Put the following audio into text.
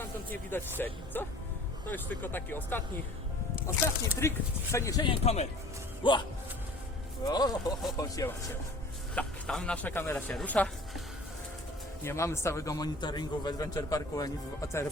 Stamtąd nie widać serii, co? To jest tylko taki ostatni trik z przeniesieniem kamery. Ła! O, siema, siema. Tak, tam nasza kamera się rusza. Nie mamy stałego monitoringu w Adventure Parku ani w ACR.